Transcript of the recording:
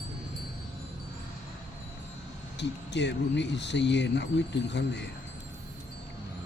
Kiceruni isayena vituṃ ghare.